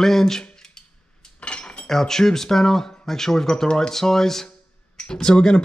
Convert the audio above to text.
Flange, our tube spanner, make sure we've got the right size. So we're going to